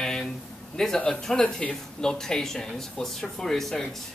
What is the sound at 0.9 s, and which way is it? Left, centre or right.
Speech, centre.